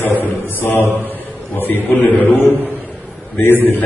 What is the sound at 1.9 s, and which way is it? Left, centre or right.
A man's voice, left.